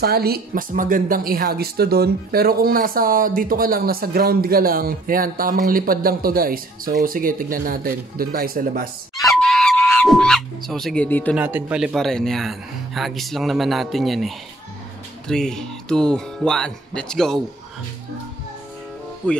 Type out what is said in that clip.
Gusali, mas magandang ihagis to doon. Pero kung nasa dito ka lang, nasa ground ka lang, ayan, tamang lipad lang to guys. So sige, tignan natin. Doon tayo sa labas. So sige, dito natin paliparin. Yan. Hagis lang naman natin yan eh. 3, 2, 1, let's go! Uy,